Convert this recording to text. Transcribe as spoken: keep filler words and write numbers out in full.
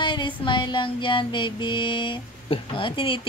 Smile lang dyan, baby. Oh, tinitingnan.